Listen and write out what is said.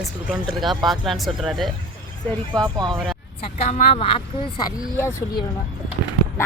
கொடுக்கணுன்றதுக்காக பார்க்கலான்னு சொல்கிறாரு. சரி, பார்ப்போம் அவரை. சக்கம்மா வாக்கு சரியாக சொல்லிடணும்.